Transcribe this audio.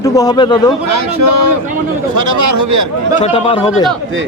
টুকু হবে দাদু? 6টা পার হবে।